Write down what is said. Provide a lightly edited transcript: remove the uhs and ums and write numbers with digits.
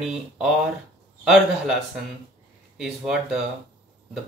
Or Ardha Halasana is what the